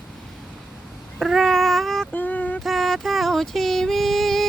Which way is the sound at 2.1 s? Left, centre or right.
Left.